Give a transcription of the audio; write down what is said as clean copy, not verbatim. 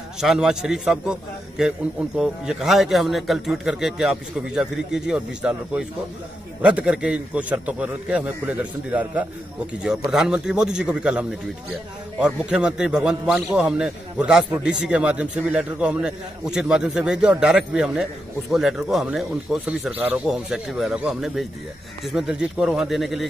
शाहनवाज शरीफ साहब को कि उनको ये कहा है कि हमने कल ट्वीट करके कि आप इसको वीजा फ्री कीजिए और $20 को इसको रद्द करके, इनको शर्तों को रद्द के हमें खुले दर्शन दीदार का वो कीजिए। और प्रधानमंत्री मोदी जी को भी कल हमने ट्वीट किया और मुख्यमंत्री भगवंत मान को हमने गुरदासपुर डीसी के माध्यम से भी लेटर को हमने उचित माध्यम से भेज दिया और डायरेक्ट भी हमने उसको लेटर को हमने उनको सभी सरकारों को, होम सेक्रेटरी वगैरह को हमने भेज दिया, जिसमें दलजीत कौर वहाँ देने के लिए।